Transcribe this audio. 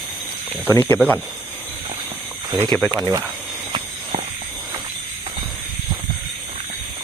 ตัวนี้เก็บไว้ก่อน ตัวนี้เก็บไว้ก่อนดีกว่า